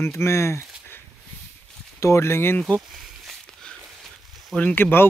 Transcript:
अंत में तोड़ लेंगे इनको और इनके भाव।